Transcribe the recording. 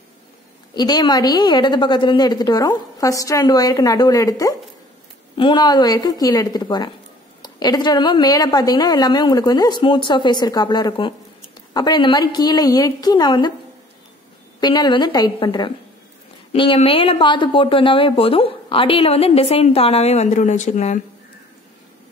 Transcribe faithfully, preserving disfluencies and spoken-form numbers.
இதே மாதிரியே இடது பக்கத்துலேருந்து எடுத்துகிட்டு வரோம். ஃபர்ஸ்ட் ரெண்டு ஒயருக்கு நடுவில் எடுத்து மூணாவது ஒயருக்கு கீழே எடுத்துகிட்டு போகிறேன். எடுத்துகிட்டு வரும்போது மேலே பார்த்தீங்கன்னா எல்லாமே உங்களுக்கு வந்து ஸ்மூத் சர்ஃபேஸ் இருக்காப்புல இருக்கும். அப்புறம் இந்த மாதிரி கீழே இறுக்கி நான் வந்து பின்னல் வந்து டைட் பண்ணுறேன். நீங்கள் மேலே பார்த்து போட்டு வந்தாவே போதும், அடியில் வந்து டிசைன் தானாகவே வந்துடும்னு வச்சுக்கோங்களேன்.